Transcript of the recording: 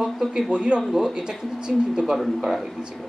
ভক্তকে বহিরঙ্গ, এটা কিন্তু চিহ্নিতকরণ করা হয়ে গেছিল।